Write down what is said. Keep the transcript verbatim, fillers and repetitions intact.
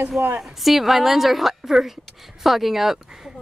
What? See, my lens are fogging up.